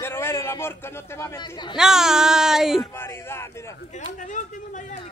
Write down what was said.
Quiero ver el amor que no te va a mentir. Ay. Barbaridad, mira. Quédate de último, Nayeli.